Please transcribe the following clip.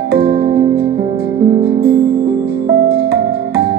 (no speech)